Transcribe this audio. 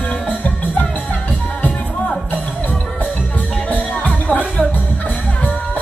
พี่ไม่ชอบ พี่บอกให้หยุด